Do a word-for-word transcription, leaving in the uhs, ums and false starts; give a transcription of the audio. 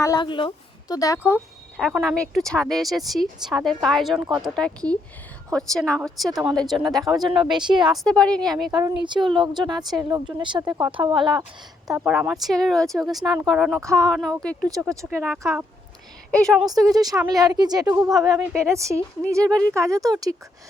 লাগলো। তো দেখো, এখন আমি একটু ছাদে এসেছি। ছাদের আয়োজন কতটা কি হচ্ছে না হচ্ছে তোমাদের জন্য দেখাবার জন্য বেশি আসতে পারিনি আমি, কারণ নিচেও লোকজন আছে, লোকজনের সাথে কথা বলা, তারপর আমার ছেলে রয়েছে, ওকে স্নান করানো, খাওয়ানো, ওকে একটু চোখে চোখে রাখা, এই সমস্ত কিছু সামলে আর কি যেটুকুভাবে আমি পেরেছি। নিজের বাড়ির কাজে তো ঠিক।